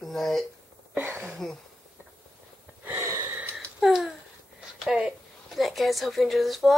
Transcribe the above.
Night. Alright, good night guys. Hope you enjoyed this vlog.